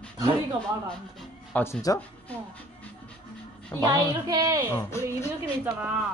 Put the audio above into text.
다리가 말 안 돼. 아, 진짜? 어. 이게 아예 이렇게 원래 이렇게 돼 있잖아.